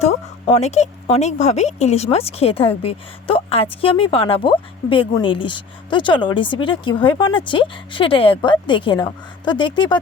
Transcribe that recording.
তো অনেকে অনেকভাবে ইলিশ মাছ খেয়ে থাকবে। তো আজকে আমি বানাবো বেগুন ইলিশ। তো চলো রেসিপিটা কীভাবে বানাচ্ছি সেটাই একবার দেখে নাও। তো দেখতেই পাচ্ছ।